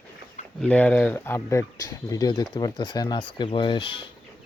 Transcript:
লেয়ারের update video দেখতে পারতেছেন। আজকে বয়স